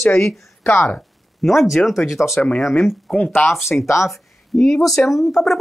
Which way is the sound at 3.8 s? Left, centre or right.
Left.